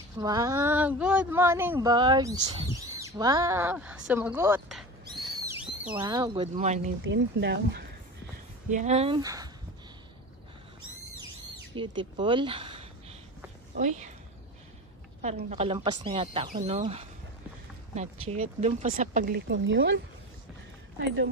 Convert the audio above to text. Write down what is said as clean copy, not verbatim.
Wow, good morning, birds. Wow, sumagot. Wow, good morning din daw. Yan. Beautiful. Uy, parang nakalampas na yata ako, no? Not yet. Doon pa sa paglikong yun. I don't.